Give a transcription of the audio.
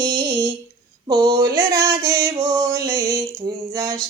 बोल राधे बोल येथून जाशील.